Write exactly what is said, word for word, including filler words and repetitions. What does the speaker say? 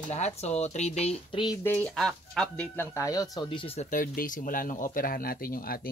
Lahat. So three day three day update lang tayo. So this is the third day simula nung operahan natin yung ating